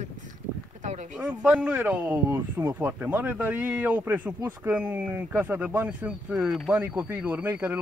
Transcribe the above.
Cât au reușit să Banii nu erau o sumă foarte mare, dar ei au presupus că în casa de bani sunt banii copiilor mei care